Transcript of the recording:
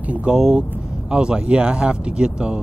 and gold. I was like, yeah, I have to get those.